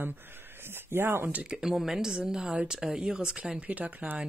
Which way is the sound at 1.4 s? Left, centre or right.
Centre.